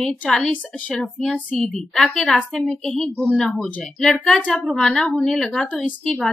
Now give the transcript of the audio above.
40 अशरफियां सी दी ताकि रास्ते में कहीं गुम न हो जाए। लड़का जब रवाना होने लगा तो इसकी